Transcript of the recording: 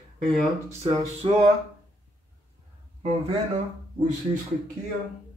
Aí, ó, traçou, ó. Vão vendo, ó, os riscos aqui, ó.